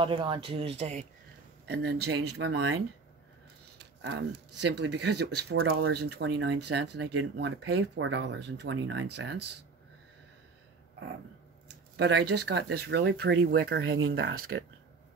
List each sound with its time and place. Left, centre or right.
0.0 s speech: right
1.7 s speech: right
3.7 s a sound: right
4.6 s speech: right
11.6 s speech: right